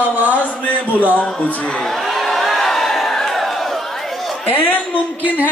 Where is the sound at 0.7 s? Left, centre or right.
Left.